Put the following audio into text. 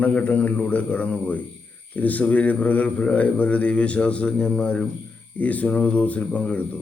ഭരണഘട്ടങ്ങളിലൂടെ കടന്നുപോയി. തിരുസഭയിലെ പ്രഗത്ഭരായ പല ദൈവശാസ്ത്രജ്ഞന്മാരും ഈ സുന്നഹദോസിൽ പങ്കെടുത്തു.